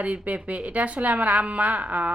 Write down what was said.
পেঁপে। এটা আসলে আমার আম্মা।